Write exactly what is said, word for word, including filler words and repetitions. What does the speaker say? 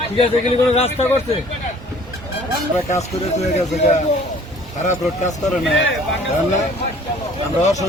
ঠিক আছে, এগুলি কোনো রাস্তা করছে? আমরা কাজ করে তুলে গেছে গা। খারাপ রোড কাজ করে না, জান না আমরা।